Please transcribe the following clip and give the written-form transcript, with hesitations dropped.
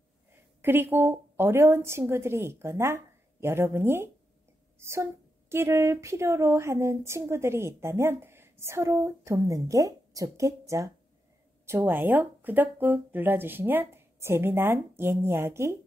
그리고 어려운 친구들이 있거나 여러분이 손길을 필요로 하는 친구들이 있다면 서로 돕는 게 좋겠죠. 좋아요, 구독 꾹 눌러주시면 재미난 옛 이야기.